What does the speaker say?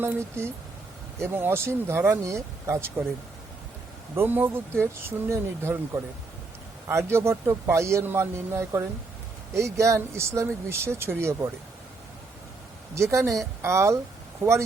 ত্রিকোণমিতি এবং অসীম ধারা নিয়ে কাজ করেন। ব্রহ্মগুপ্তের শূন্য নির্ধারণ করেন। আর্যভট্ট পাইয়ের মান নির্ণয় করেন। এই জ্ঞান ইসলামিক বিশ্বে ছড়িয়ে পড়ে, যেখানে আল খোয়ারি।